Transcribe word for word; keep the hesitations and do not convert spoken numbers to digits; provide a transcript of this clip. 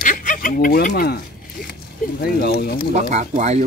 Bu lắm à. Tôi thấy rồi không có bắt phạt hoài.